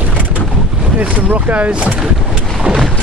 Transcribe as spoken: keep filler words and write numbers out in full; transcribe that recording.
There's some rockos.